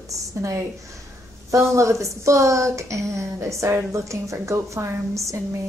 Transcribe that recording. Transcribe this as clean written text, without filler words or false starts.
And I fell in love with this book, and I started looking for goat farms in Maine.